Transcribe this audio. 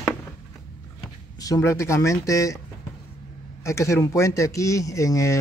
Son prácticamente, hay que hacer un puente aquí en